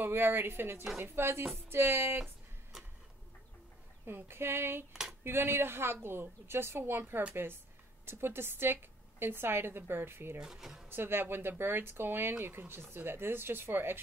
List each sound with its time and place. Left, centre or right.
0.0 s speech: right
1.7 s music: right
4.0 s speech: right
10.4 s speech: centre
10.9 s speech: right